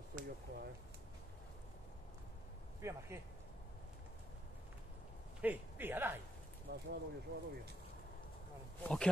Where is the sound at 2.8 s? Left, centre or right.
Centre.